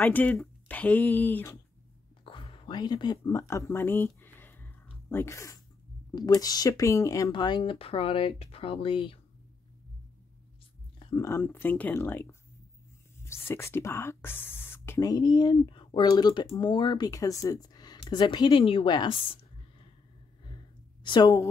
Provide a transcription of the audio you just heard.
I did pay quite a bit of money, like with shipping and buying the product, probably, I'm thinking like 60 bucks Canadian or a little bit more, because I paid in US. So